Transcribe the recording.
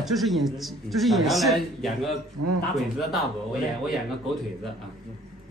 就是演戏。来演个鬼子的大伯，我演个狗腿子啊。